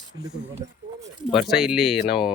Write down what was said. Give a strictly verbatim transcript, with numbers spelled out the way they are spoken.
ವರ್ಷ ಇಲ್ಲಿ ನಾವು.